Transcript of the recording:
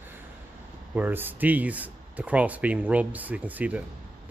Whereas these, the crossbeam rubs, you can see the